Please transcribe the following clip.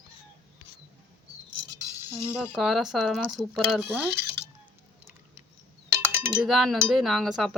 ரொம்ப காரசாரமாக சூப்பராக இருக்கும். இதுதான் வந்து நாங்கள் சாப்பிட்ற.